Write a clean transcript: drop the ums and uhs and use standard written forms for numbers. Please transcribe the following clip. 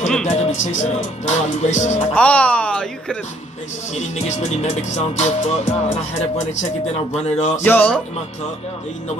Oh, you could have. Any niggas really mad because I don't give a fuck. And I had to run and check it, then I run it up. Yo. In my cup, yeah, you know.